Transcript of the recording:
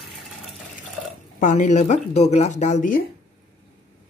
पानी लगभग 2 गिलास डाल दिए।